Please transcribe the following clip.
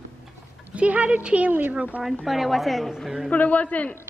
She had a chain robe on, but it wasn't. But it wasn't.